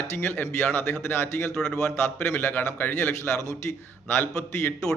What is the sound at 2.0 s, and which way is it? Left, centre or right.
A man's voice, left.